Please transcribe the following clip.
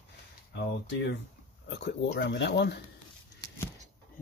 I'll do a quick walk around with that one.